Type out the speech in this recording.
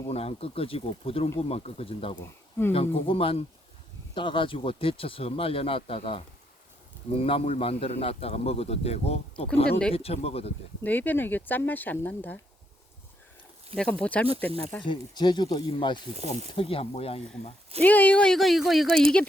부분은 안 꺾어지고 부드러운 부분만 꺾어진다고. 그냥 그거만 따가지고 데쳐서 말려놨다가 묵나물 만들어 놨다가 먹어도 되고 또 근데 바로 데쳐 먹어도 돼. 내 입에는 이게 짠맛이 안 난다. 내가 뭐 잘못됐나 봐. 제주도 입맛이 좀 특이한 모양이구만. 이거 이게.